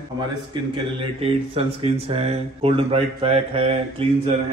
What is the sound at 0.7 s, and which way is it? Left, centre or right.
Speech, right.